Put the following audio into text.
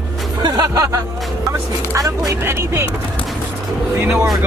Promise me. I don't believe anything. Do you know where we're going?